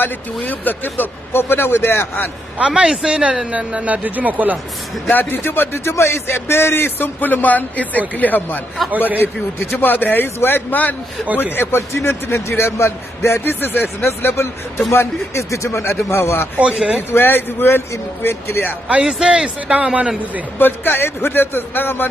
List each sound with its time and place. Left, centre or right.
0.0 s speech: left
2.6 s a man's voice: centre
5.3 s speech: left
11.5 s a man's voice: left
13.4 s a man's voice: left
16.5 s speech: centre
17.1 s speech: left
19.0 s a man's voice: centre
20.5 s speech: left